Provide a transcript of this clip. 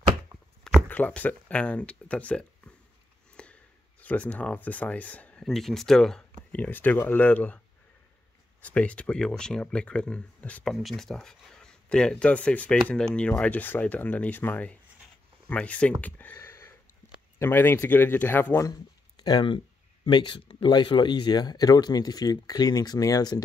Collapse it, and that's it. It's less than half the size, and you can still, you know, still got a little space to put your washing up liquid and a sponge and stuff. So yeah, it does save space, and then, you know, I just slide it underneath my sink. And I think it's a good idea to have one. Makes life a lot easier. It also means if you're cleaning something else and